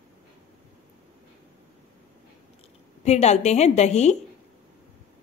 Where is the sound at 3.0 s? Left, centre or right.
Left.